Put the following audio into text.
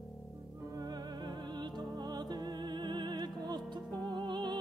Velta det godt.